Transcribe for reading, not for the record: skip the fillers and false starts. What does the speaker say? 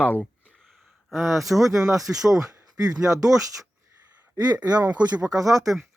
Сьогодні у нас ішов півдня дощ, і я вам хочу показати.